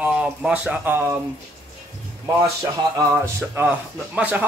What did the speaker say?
Masha.